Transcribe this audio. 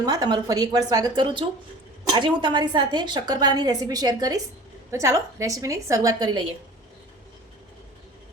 માં તમારું ફરી એકવાર સ્વાગત કરું છું. આજે હું તમારી સાથે શક્કરપારાની રેસીપી શેર કરીશ. તો ચાલો, રેસીપીની શરૂઆત કરી લઈએ.